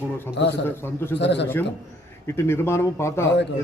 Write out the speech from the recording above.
సంతోషించిన విషయం. ఇటు నిర్మాణం పాత.